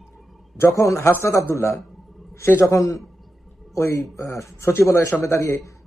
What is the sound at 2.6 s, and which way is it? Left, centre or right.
Speech, left.